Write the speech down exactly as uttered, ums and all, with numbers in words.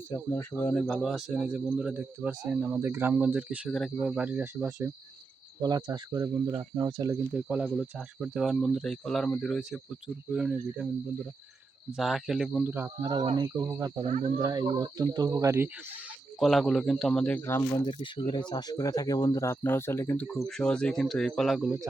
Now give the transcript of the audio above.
আপনারা সবাই অনেক ভালো আছেন। এই যে বন্ধুরা দেখতে পাচ্ছেন আমাদের গ্রামগঞ্জের কৃষকেরা কীভাবে বাড়ির আশেপাশে কলা চাষ করে। বন্ধুরা আপনারাও চাইলে কিন্তু এই কলাগুলো চাষ করতে পারেন। বন্ধুরা এই কলার মধ্যে রয়েছে প্রচুর পরিমাণে ভিটামিন। বন্ধুরা যা খেলে বন্ধুরা আপনারা অনেক উপকার পাবেন। বন্ধুরা এই অত্যন্ত উপকারী কলাগুলো কিন্তু আমাদের গ্রামগঞ্জের কৃষকেরা চাষ করে থাকে। বন্ধুরা আপনারাও চাইলে কিন্তু খুব সহজেই কিন্তু এই কলাগুলো।